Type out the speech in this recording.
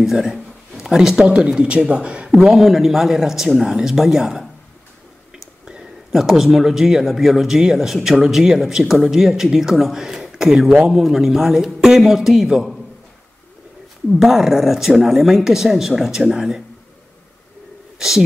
Vivere. Aristotele diceva l'uomo è un animale razionale, sbagliava. La cosmologia, la biologia, la sociologia, la psicologia ci dicono che l'uomo è un animale emotivo, barra razionale, ma in che senso razionale? Si